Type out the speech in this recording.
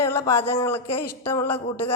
പാചകങ്ങളൊക്കെ ഇഷ്ടമുള്ള കൂട്ടുകാർ.